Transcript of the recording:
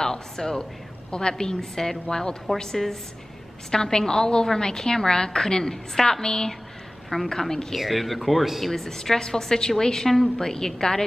So, all that being said, wild horses stomping all over my camera couldn't stop me from coming here. Stay the course. It was a stressful situation, but you gotta